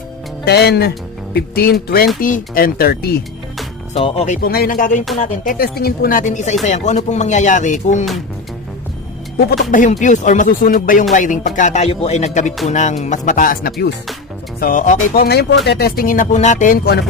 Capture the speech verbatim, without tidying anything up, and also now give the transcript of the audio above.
ten, fifteen, twenty, and thirty. So, okay po, ngayon ang gagawin po natin, tetestingin po natin isa-isa yan kung ano pong mangyayari kung puputok ba yung fuse or masusunog ba yung wiring pagka tayo po ay nagkabit po ng mas mataas na fuse. So, okay po, ngayon po, tetestingin na po natin kung ano po.